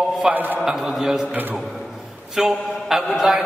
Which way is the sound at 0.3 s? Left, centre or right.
Right.